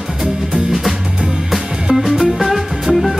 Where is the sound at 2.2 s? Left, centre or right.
Centre.